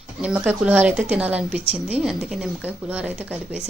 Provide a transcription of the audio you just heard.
నిమ్మకాయ పులిహోర అయితే తినాలనిపించింది, అందుకే నిమ్మకాయ పులిహోర అయితే కలిపేసి.